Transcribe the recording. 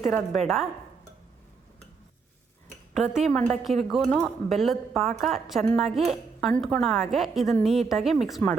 ಇರೋದು ಬೇಡ. ಪ್ರತಿ ಮಂಡಕ್ಕಿಗೂ ಬೆಲ್ಲದ ಪಾಕ ಚೆನ್ನಾಗಿ ಅಂಟ್ಕೊಳೋ ಹಾಗೆ ಇದನ್ನು ನೀಟಾಗಿ ಮಿಕ್ಸ್ ಮಾಡಿ.